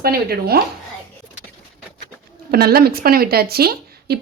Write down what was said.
பண்ணி விட்டுடுவோம். இப்போ நல்லா மிக்ஸ் பண்ணி விட்டாச்சு. இப்போ